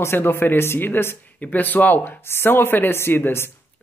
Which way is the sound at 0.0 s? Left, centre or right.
Left.